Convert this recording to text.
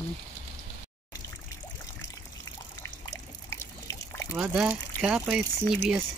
Вода капает с небес.